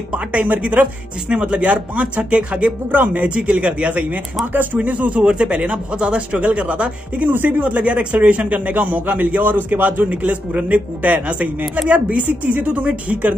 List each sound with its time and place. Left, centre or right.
0.3 s a man's voice: right
2.9 s a man's voice: right
3.3 s a man's voice: right